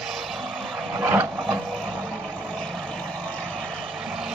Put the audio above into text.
(no speech)